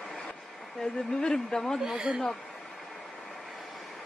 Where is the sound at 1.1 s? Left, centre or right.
Centre.